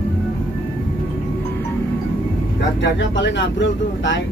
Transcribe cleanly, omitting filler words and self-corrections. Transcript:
Gardannya paling ambrol tuh naik.